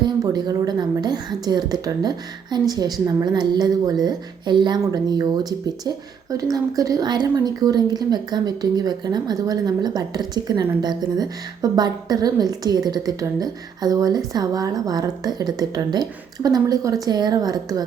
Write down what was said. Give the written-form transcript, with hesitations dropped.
ഇത്രയും പൊടികളൂടെ നമ്മുടെ ചേർത്തിട്ടുണ്ട്. അതിന് ശേഷം നമ്മൾ നല്ലതുപോലെ എല്ലാം കൂടെ ഒന്ന് യോജിപ്പിച്ച് നമുക്കൊരു അരമണിക്കൂറെങ്കിലും വെക്കാൻ പറ്റുമെങ്കിൽ വെക്കണം. അതുപോലെ നമ്മൾ ബട്ടർ ചിക്കനാണ് ഉണ്ടാക്കുന്നത്. അപ്പോൾ ബട്ടർ മെൽറ്റ് ചെയ്തെടുത്തിട്ടുണ്ട്. അതുപോലെ സവാള വറുത്ത് എടുത്തിട്ടുണ്ട്. അപ്പോൾ നമ്മൾ കുറച്ചേറെ വറുത്ത്.